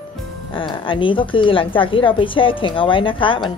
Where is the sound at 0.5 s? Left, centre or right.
Left.